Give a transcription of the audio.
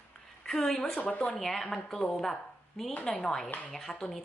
คือยังรู้สึกว่าตัวเนี้ยมัน glow แบบนิดๆหน่อยๆอะไรอย่างเงี้ยค่ะตัวนี้